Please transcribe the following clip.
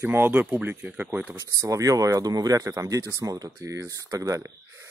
Молодой публике какой-то, потому что Соловьева, я думаю, вряд ли там дети смотрят и так далее.